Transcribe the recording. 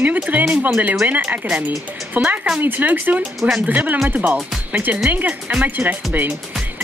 Nieuwe training van de Leeuwinnen Academy. Vandaag gaan we iets leuks doen. We gaan dribbelen met de bal. Met je linker en met je rechterbeen. Het